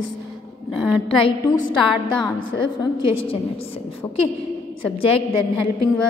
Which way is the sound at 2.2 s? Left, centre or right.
Centre.